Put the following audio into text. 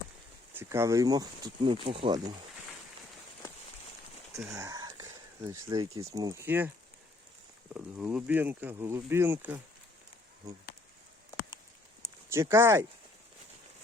Цікавий мох, тут ми походимо. Так, зайшли якісь мухи. От голубінка, голубінка. Чекай!